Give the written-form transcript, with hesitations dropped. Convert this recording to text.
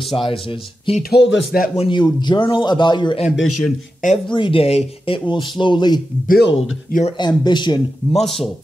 Exercises. He told us that when you journal about your ambition every day, it will slowly build your ambition muscle.